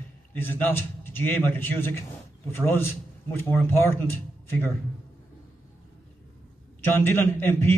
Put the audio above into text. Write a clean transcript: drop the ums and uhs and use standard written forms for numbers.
This is not the GA Michael Cusack, but for us, a much more important figure. John Dillon, MP.